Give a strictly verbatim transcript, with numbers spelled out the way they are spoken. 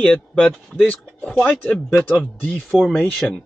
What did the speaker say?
It, but there's quite a bit of deformation.